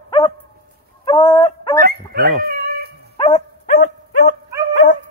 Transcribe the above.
And Pearl.